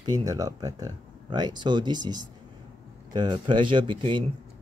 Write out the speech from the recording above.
Spin a lot better, right? So this is the pressure between